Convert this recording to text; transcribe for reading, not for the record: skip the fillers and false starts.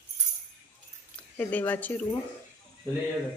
हे देवाची रूम.